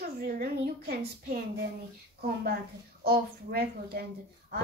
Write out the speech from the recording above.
Villain, you can spend any combat off record and.